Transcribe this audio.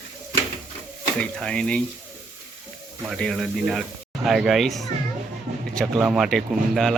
કંઈ થાય નહીં માટે અડદની દાળ. હાય ગાઈસ, ચકલા માટે કુંડા.